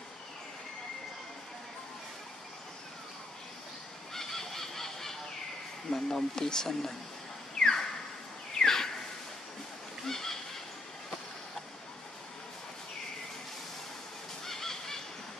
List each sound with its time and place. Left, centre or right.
4.1 s goose: centre
5.9 s speech: centre
7.5 s a sound: centre
10.0 s neigh: centre
14.4 s honk: centre